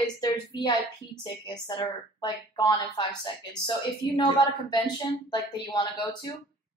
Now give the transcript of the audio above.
There's VIP tickets that are like gone in 5 seconds. So if you know about a convention like that you want to go to,